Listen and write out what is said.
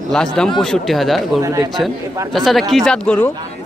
Last দাম 65,000। গরু দেখছেন। চাচা, এটা কি জাত গরু?